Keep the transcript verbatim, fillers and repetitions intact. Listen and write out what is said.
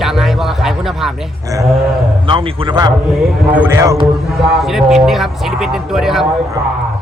จากไงเพราะว่าขายคุณภาพเนี่ย เออน้องมีคุณภาพอยู่แล้ว ศิลปินนี่ครับศิลปินเต็มตัวด้วยครับ บาท